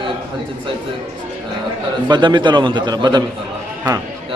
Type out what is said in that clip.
खालच्या साईडचं. बदामी तलाव म्हणतात त्याला, बदामी. हां. त्या.